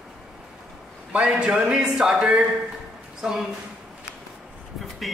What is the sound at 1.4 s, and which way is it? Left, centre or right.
Speech, centre.